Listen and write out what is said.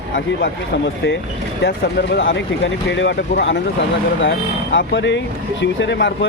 अशी बातमी समजते. त्याच संदर्भात अनेक ठिकाणी पेढे वाटप करून आनंद साजरा करत आहेत. आपणही शिवसेनेमार्फत.